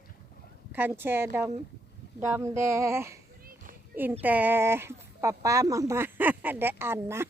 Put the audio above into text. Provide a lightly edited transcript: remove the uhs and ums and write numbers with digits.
Kanske de där inte pappa, mamma, det Anna.